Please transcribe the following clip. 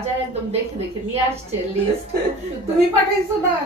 একদম দেখে দেখে নিয়ে আসছে লিস্ট। তুমি পাঠাইছো না?